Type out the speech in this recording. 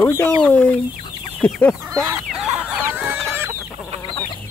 Where we going?